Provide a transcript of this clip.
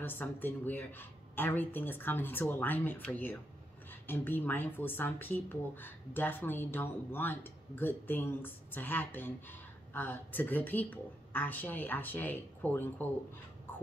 Of something where everything is coming into alignment for you. And be mindful, some people definitely don't want good things to happen to good people. Ashe, ashe, quote unquote.